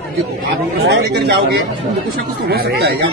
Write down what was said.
देखो, आप प्रस्ताव लेकर जाओगे तो कुछ ना कुछ तो हो सकता है। या।